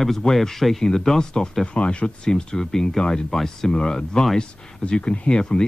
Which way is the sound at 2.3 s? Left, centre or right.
Centre.